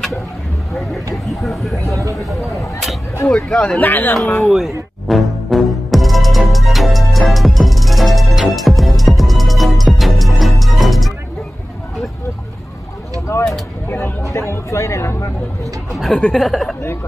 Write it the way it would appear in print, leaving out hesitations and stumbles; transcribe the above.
Uy, casi. Nada más. Uy. Tengo mucho aire en las manos.